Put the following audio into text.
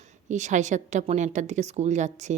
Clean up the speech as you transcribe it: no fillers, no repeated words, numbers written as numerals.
এই 7:30 7:45টার দিকে স্কুল যাচ্ছে।